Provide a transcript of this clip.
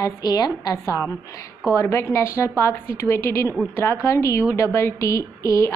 SAM, Assam. Corbett National Park situated in Uttarakhand, UTTARAKHAND।